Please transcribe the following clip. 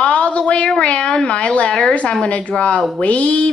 All the way around my letters, I'm going to draw a wavy